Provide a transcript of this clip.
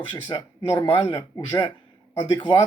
Нормально, уже адекватно.